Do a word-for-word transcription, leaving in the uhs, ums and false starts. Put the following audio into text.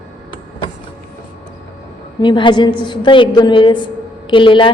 मी भाज्यांचंसुद्धा एक दोन वेळेस केलेलं आहे.